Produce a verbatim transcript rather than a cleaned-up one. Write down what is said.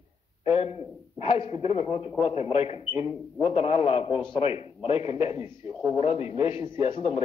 Maxaa isbedelay bay kula kula tahay Maraykan in waddan aan la aqoonsanayn Maraykan dhexdiisii, khubradii meeshii siyaasadda?